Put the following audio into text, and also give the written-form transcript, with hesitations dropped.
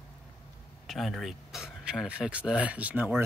Trying to fix that is not worth.